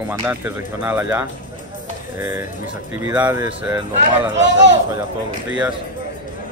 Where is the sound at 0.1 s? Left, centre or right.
Centre.